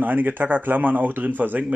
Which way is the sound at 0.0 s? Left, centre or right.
Right.